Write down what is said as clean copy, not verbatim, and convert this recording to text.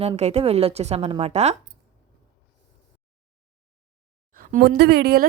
అయితే వెళ్ళొచ్చేసామన్నమాట. ముందు వీడియోలో.